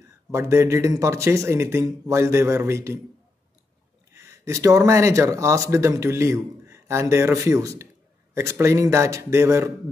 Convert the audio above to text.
but they didn't purchase anything while they were waiting. The store manager asked them to leave, and they refused, explaining that they were